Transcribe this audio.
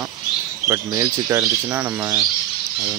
but மேல் சிக்காக இருந்துச்சுன்னா நம்ம அதை